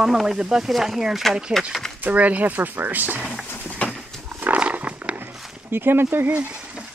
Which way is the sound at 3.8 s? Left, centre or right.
Left.